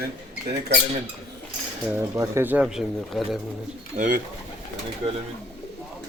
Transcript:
Senin kalemin. Bakacağım şimdi kalemine. Evet. Senin kalemin.